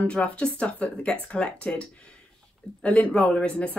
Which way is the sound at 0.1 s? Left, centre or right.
Centre.